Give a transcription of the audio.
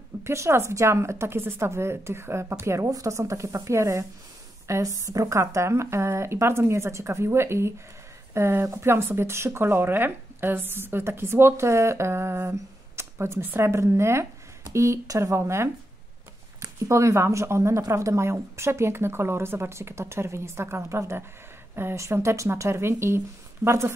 Pierwszy raz widziałam takie zestawy tych papierów. To są takie papiery z brokatem i bardzo mnie zaciekawiły i kupiłam sobie trzy kolory. Taki złoty, powiedzmy srebrny i czerwony. I powiem Wam, że one naprawdę mają przepiękne kolory. Zobaczcie, jaka ta czerwień jest taka naprawdę świąteczna czerwień i bardzo